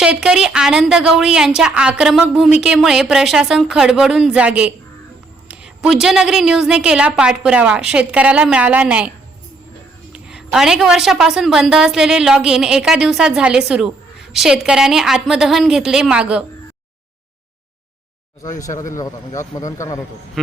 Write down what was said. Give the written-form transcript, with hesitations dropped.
शेतकरी आनंद गवळी यांच्या आक्रमक भूमिकेमुळे प्रशासन खडबडून जागे. पूज्यनगरी न्यूजने केला पाठपुरावा, शेतकऱ्याला मिळाला न्याय. अनेक वर्षापासून बंद असलेले लॉग इन एका दिवसात झाले सुरू. शेतकऱ्याने आत्मदहन घेतले मागं. असा इशारा दिलेला होता, म्हणजे आत्मदहन करणार होतो.